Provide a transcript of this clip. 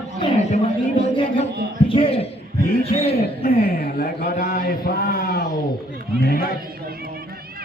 แม่จังหวะนี้โดนแย่งครับพิเชษพิเชษแม่และก็ได้ฟาวล์นะครับ